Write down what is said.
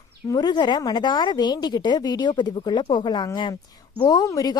முருகரை மனதார வேண்டிக்கிட்டு வீடியோ பதிவுக்குள்ள போகலாங்க. ஓ முருகா.